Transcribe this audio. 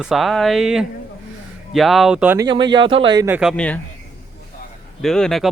สาย ยาวตอนนี้ยังไม่ยาวเท่าไหร่นะครับเนี่ย เด้อนะครับ